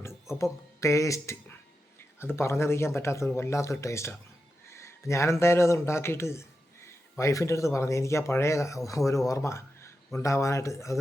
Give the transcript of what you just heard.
ഒപ്പം ടേസ്റ്റ് അത് പറഞ്ഞറിയിക്കാൻ പറ്റാത്തൊരു വല്ലാത്തൊരു ടേസ്റ്റാണ്. ഞാനെന്തായാലും അത് ഉണ്ടാക്കിയിട്ട് വൈഫിന്റെ അടുത്ത് പറഞ്ഞു, എനിക്ക് ആ പഴയ ഒരു ഓർമ്മ ഉണ്ടാവാനായിട്ട് അത്.